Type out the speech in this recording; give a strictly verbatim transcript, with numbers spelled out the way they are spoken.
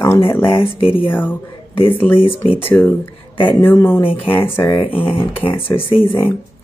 On that last video, this leads me to that new moon in Cancer and Cancer season.